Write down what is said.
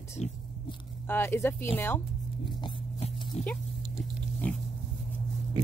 Is a female. Here.